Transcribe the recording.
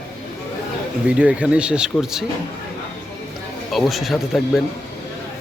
Video এখানেই শেষ করছি, অবশ্যই সাথে থাকবেন।